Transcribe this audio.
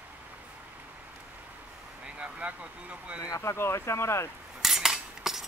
Venga, flaco, tú lo puedes. Venga, flaco, echa moral. Lo tienes.